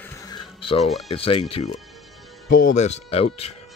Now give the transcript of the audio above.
So it's saying to pull this out.